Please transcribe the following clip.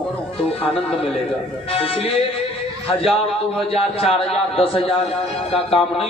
तो आनंद मिलेगा। इसलिए 1000, 2000, 4000, 10,000 का काम नहीं।